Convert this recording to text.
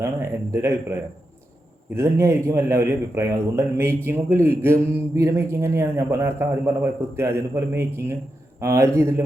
അതാണ് എന്റെ ഒരു അഭിപ്രായം. ഇത് തന്നെയായിരിക്കും എല്ലാവരുടെയും അഭിപ്രായം. അതുകൊണ്ട് തന്നെ മേക്കിംഗ് ഒക്കെ ഗംഭീര മേക്കിംഗ് തന്നെയാണ്. ഞാൻ നേരത്തെ ആദ്യം പറഞ്ഞ പോലെ പൃഥ്വിരാജിനെ പോലെ മേക്കിങ് ആരും ചെയ്തിട്ടില്ല.